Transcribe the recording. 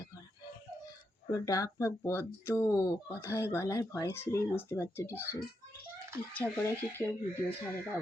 পুরো ডাক ফাক বন্ধ, কথায় গলার ভয়েস শুনেই বুঝতে পারছো নিশ্চয়ই। ইচ্ছা করে কি কেউ ভিডিও ছাড়ে না।